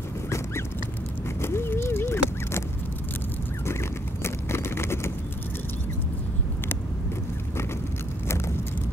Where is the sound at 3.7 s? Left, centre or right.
Left.